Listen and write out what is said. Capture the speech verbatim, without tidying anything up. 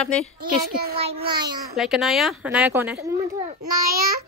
आपने किस लाइक अनाया। अनाया कौन है? Naya.